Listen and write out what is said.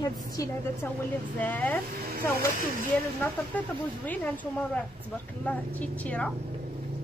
هاد ال style هذا حتى هو اللي غزال، حتى هو الثوب ديالو البنات رطيطب وزوين. هانتوما تبارك الله تيتيرا.